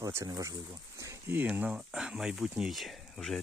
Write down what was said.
Але це не важливо. І на майбутній вже.